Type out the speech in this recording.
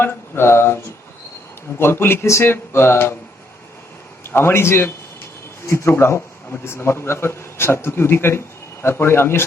গল্প লিখেছে আমারই যে চিত্রগ্রাহক, আমার যে সিনেমাটোগ্রাফার সাত্যকী অধিকারী, তারপরে আমি আর